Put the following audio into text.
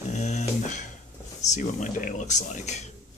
And see what my day looks like.